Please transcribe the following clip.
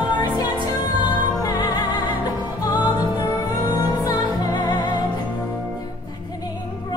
Doors yet to open, all of the rooms ahead, they're beckoning.